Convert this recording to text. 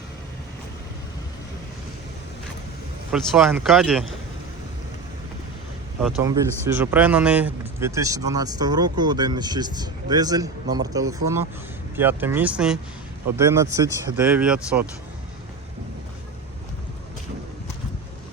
Volkswagen Caddy. Автомобіль свіжопригнаний, 2012 року, 1,6 дизель, номер телефону, п'ятимісний, 11 900.